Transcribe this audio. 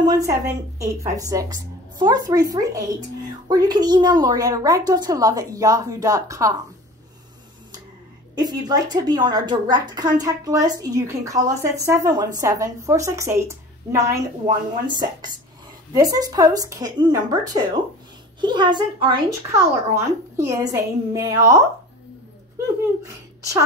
717-856-4338, or you can email Lori at aragdolltolove@yahoo.com. If you'd like to be on our direct contact list, you can call us at 717-468-9116. This is Poe's kitten number 2. He has an orange collar on. He is a male.